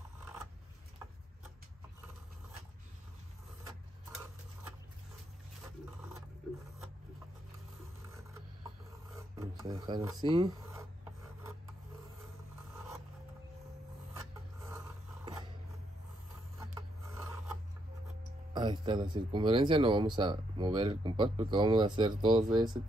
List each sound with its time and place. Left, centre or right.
9.6 s speech: centre
18.5 s speech: centre